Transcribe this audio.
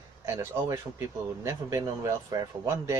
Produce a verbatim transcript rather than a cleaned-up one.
And there's always from people who've never been on welfare for one day.